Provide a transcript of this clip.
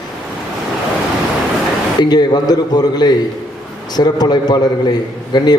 இங்கே வந்திருப்பவர்களை, சிறப்பழைப்பாளர்களை கண்ணிய.